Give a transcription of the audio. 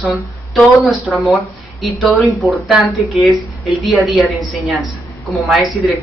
Todo nuestro amor y todo lo importante que es el día a día de enseñanza. Como maestra y directora.